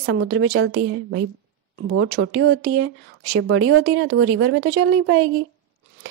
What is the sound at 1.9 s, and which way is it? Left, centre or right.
A woman's voice, right.